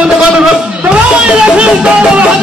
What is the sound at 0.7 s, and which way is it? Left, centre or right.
Speech, right.